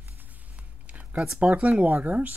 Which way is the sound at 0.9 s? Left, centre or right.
Right.